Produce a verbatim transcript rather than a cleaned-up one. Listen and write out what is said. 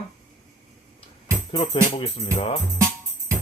트로트 해보겠습니다.